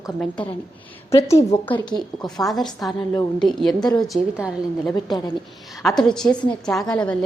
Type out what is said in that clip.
ఒక మెంటర్ అని, ప్రతి ఒక్కరికి ఒక ఫాదర్ స్థానంలో ఉండి ఎందరో జీవితాలని నిలబెట్టాడని, అతడు చేసిన త్యాగాల వల్లే.